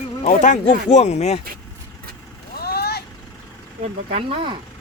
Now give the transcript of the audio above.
เอาทางกว้างๆแม่ เอิ้นประกันมา